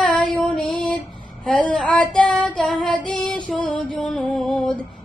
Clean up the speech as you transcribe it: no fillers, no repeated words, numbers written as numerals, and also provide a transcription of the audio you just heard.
يريد. هل أتاك حديث الجنود؟